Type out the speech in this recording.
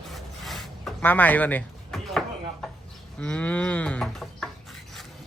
มาใหม่ป่ะเนี่ย อันนี้ลงเครื่องครับ อืม